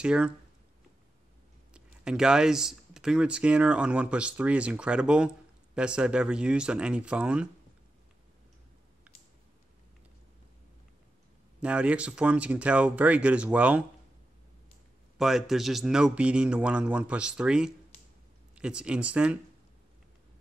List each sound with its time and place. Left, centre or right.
0.0 s speech: centre
1.7 s speech: centre
11.6 s speech: centre
15.1 s speech: centre